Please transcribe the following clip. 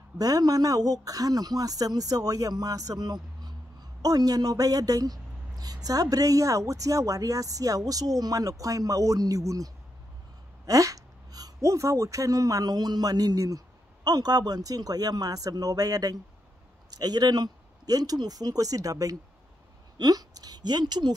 Barima no a woka ne ho asɛm sɛ ɔyɛ mmaa asɛm no, ɔnyɛ no ɔbɛyɛ dɛn? Saa berɛ yi a wote aware ase a wo so womma no kwan ma ɔnni wo no, eh? Womfa wo twɛ no ma no ma no nni no, ɔnkɔ abɔnten nkɔyɛ mmaa asɛm na ɔbɛyɛ dɛn? Ɛyerenom, yɛntu mo fo nkɔsi da bɛn? Hmm? Yɛntu mo.